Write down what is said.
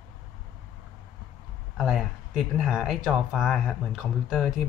อะไรอะติดปัญหาไอ้จอฟ้าฮะเหมือนคอมพิวเตอร์ที่